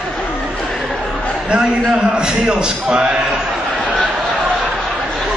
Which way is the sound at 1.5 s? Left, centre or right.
Centre.